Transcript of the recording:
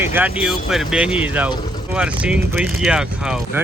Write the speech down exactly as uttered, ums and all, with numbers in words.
ગાડી ઉપર બેસી જાવ, એકવાર સિંગ ભજીયા ખાવ.